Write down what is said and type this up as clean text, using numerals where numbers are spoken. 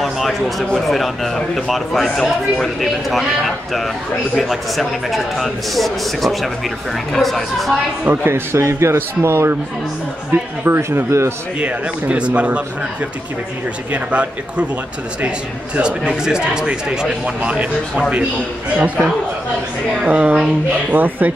Modules that would fit on the modified Delta IV that they've been talking that would be in like the 70 metric tons, 6 or 7 meter fairing kind of sizes. Okay, so you've got a smaller version of this. Yeah, that would get us about 1,150 cubic meters. Again, about equivalent to the station, to the existing space station in one vehicle. Okay. Well, thank